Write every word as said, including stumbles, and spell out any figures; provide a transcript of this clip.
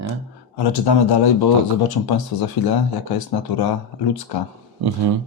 Nie? Ale czytamy dalej, bo Tak. zobaczą Państwo za chwilę, jaka jest natura ludzka. Mhm.